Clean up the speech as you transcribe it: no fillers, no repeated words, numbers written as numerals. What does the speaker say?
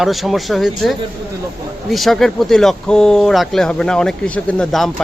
আরও সমস্যা হয়েছে। কৃষকের প্রতি লক্ষ্য রাখলে হবে না, অনেক কৃষক কিন্তু দাম পায়।